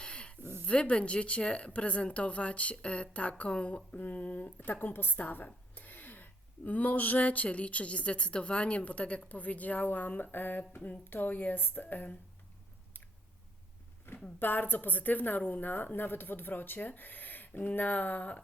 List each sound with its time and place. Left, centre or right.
0.0 s a sound: centre
0.6 s a woman's voice: left
14.3 s a woman's voice: left